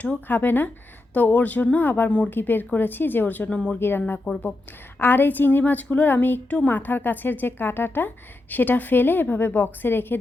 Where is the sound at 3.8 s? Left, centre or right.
Left.